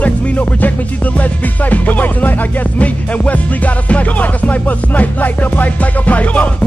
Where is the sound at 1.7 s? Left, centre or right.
Left.